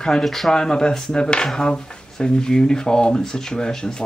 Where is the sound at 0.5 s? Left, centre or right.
Centre.